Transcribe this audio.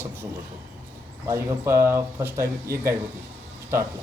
पासून करतो. माझी गप्पा फर्स्ट टाईम एक गाय होती स्टार्टला.